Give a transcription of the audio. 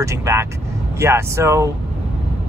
Back. Yeah, so.